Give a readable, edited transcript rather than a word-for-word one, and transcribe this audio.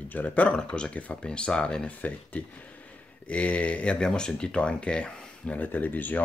Però è una cosa che fa pensare in effetti, e abbiamo sentito anche nelle televisioni.